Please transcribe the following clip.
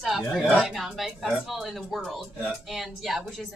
Free ride mountain bike festival in the world. Yeah. And yeah, which is